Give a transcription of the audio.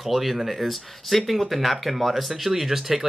Quality than it is. Same thing with the napkin mod. Essentially, you just take